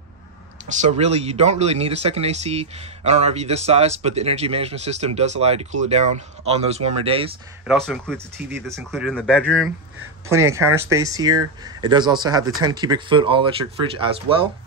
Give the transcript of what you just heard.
So really, you don't really need a second AC on an RV this size, but the energy management system does allow you to cool it down on those warmer days. It also includes a TV that's included in the bedroom. Plenty of counter space here. It does also have the 10 cubic foot all electric fridge as well.